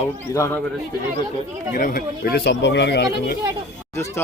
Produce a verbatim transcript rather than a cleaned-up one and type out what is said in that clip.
ഇതാണ് അവരുടെ സ്റ്റേജൊക്കെ. ഇങ്ങനെ വലിയ സംഭവങ്ങളാണ് കാണിക്കുന്നത്. ജസ്റ്റ്.